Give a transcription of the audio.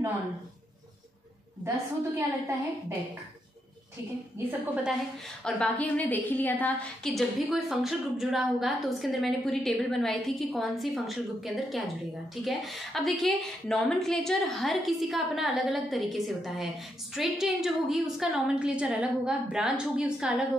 Non, 10 हो तो क्या लगता है? डेक, ठीक है, ये सबको पता है। और बाकी हमने देख ही लिया था कि जब भी कोई फंक्शनल ग्रुप जुड़ा होगा तो उसके अंदर मैंने पूरी टेबल बनवाई थी कि कौन सी फंक्शनल ग्रुप के अंदर क्या जुड़ेगा, ठीक है। अब देखिए नॉमेनक्लेचर हर किसी का अपना अलग अलग तरीके से होता है। स्ट्रेट चेन जो होगी उसका नॉमेनक्लेचर अलग होगा, ब्रांच होगी उसका अलग।